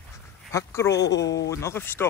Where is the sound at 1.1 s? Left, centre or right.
Left.